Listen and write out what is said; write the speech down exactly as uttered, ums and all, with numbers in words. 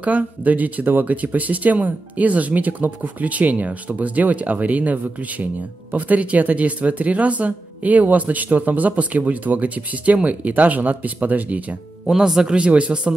П К, дойдите до логотипа системы и зажмите кнопку включения, чтобы сделать аварийное выключение. Повторите это действие три раза, и у вас на четвертом запуске будет логотип системы и та же надпись «Подождите». У нас загрузилось восстановление.